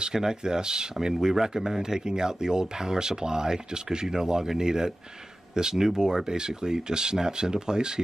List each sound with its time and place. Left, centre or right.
0.0 s speech: right